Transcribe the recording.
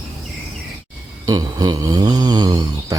อือหือ